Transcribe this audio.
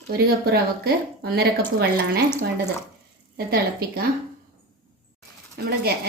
1 cup റവക്ക് 1.5 cup വെള്ളമാണ് വേണ്ടത്. ഇത് തിളപ്പിക്കാം. നമ്മുടെ